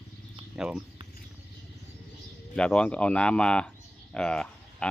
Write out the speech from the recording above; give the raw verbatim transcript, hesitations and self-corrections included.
ครับผม เวลาร้อนก็เอาน้ำมาเอ่อ